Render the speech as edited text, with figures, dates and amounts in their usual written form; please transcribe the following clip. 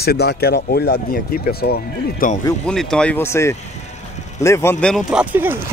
Você dá aquela olhadinha aqui, pessoal. Bonitão, viu? Bonitão. Aí você levando dentro um trato, fica.